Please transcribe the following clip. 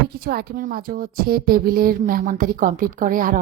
কিছু আইটেমের মাঝে হচ্ছে টেবিলের মেহমানদারি কমপ্লিট করে। আর।